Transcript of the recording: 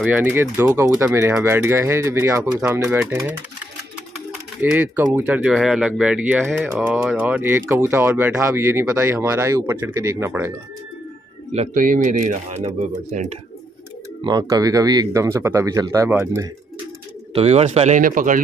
अब यानी कि दो कबूतर मेरे यहाँ बैठ गए हैं जो मेरी आंखों के सामने बैठे हैं। एक कबूतर जो है अलग बैठ गया है और एक कबूतर और बैठा। अब ये नहीं पता ये हमारा ही, ऊपर चढ़ के देखना पड़ेगा। लग तो ये मेरे ही रहा 90%। वहाँ कभी कभी एकदम से पता भी चलता है बाद में। तो व्यूअर्स पहले इन्हें पकड़।